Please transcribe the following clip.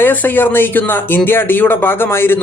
ശ്രേയസ് അയ്യർ നയിക്കുന്ന ഇന്ത്യ ഡിയുടെ ഭാഗമായിരുന്നു.